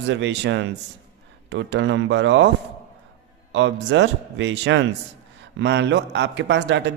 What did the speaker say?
Observations, total number of observations. मान लो आपके पास data.